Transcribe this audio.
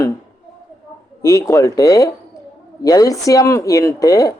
Equal to LCM into.